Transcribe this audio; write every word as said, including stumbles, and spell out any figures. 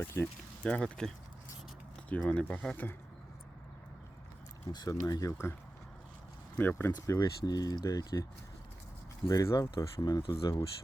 Такі ягодки. Тут його небагато. Ось одна гілка. Я, в принципі, лишні деякі вирізав, тому що в мене тут загуще.